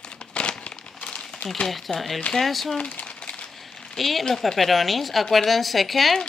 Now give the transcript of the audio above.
Aquí está el queso y los pepperonis. Acuérdense que